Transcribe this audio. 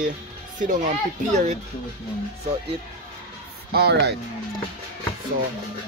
Sit down and prepare it so it alright. So.